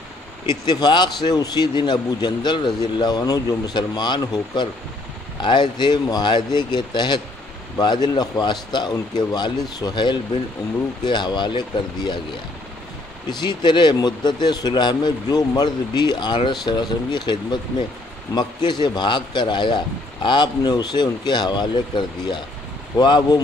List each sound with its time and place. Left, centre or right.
0.5 s a man's voice: left
5.4 s a man's voice: left
13.3 s a man's voice: left
20.2 s speech: left